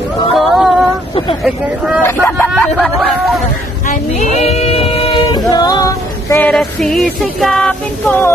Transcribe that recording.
Ko anino, pero sisikapin ko.